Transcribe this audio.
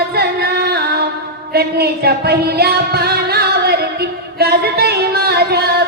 नाव घटनेच्या पहिल्या पानावरती गाजतय माझ्या.